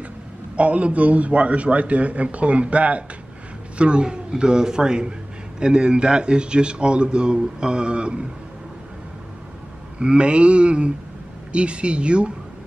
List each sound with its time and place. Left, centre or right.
0.6 s a man's voice: right
9.9 s speech: right